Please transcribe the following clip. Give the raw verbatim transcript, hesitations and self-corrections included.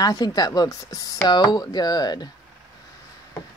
I think that looks so good.